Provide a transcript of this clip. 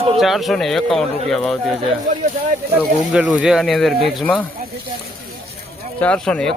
451 રૂપિયા ભાવ થયો છે. થોડુંક ઉગેલું છે આની અંદર મિક્સમાં. 400.